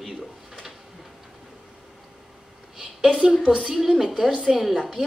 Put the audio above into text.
Es imposible meterse en la piel.